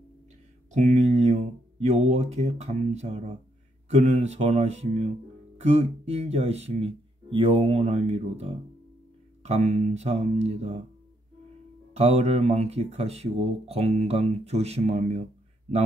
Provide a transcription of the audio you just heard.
국민이여 여호와께 감사하라. 그는 선하시며 그 인자하심이 영원함이로다. 감사합니다. 가을을 만끽하시고 건강 조심하며.